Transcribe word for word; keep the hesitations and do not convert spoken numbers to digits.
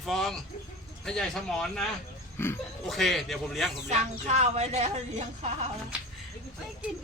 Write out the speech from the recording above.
ฟอง ให้ยายสมอนนะ โอเค เดี๋ยวผมเลี้ยงผมเลี้ยง สั่งข้าวไว้แล้วเลี้ยงข้าวแล้ว ไม่กิน.